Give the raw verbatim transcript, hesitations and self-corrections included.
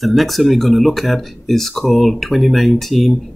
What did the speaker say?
The next one we're going to look at is called twenty nineteen.